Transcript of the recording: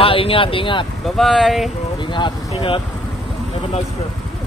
Ingat, ingat. Bye-bye. Ingat. Ingat. Have a nice trip.